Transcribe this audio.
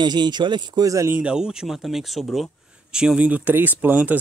Gente, olha que coisa linda, a última também que sobrou. Tinham vindo três plantas.